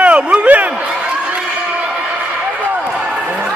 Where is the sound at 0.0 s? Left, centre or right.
Right.